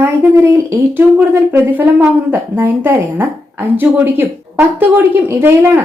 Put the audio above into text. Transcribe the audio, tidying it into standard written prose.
നായികനിരയിൽ ഏറ്റവും കൂടുതൽ പ്രതിഫലം വാങ്ങുന്നത് നയൻതാരയാണ്. 5 കോടിക്കും 10 കോടിക്കും ഇടയിലാണ്.